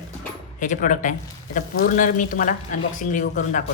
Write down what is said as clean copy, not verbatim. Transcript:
हे जे प्रोडक्ट आहे, त्याचा पूर्ण मी तुम्हाला अनबॉक्सिंग रिव्ह्यू करून दाखवतो.